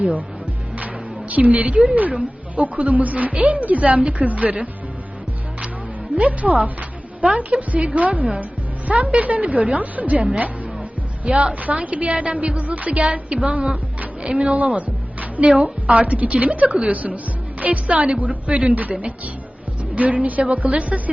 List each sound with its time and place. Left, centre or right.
1.3 s speech: right
6.1 s speech: right
11.3 s a woman's voice: right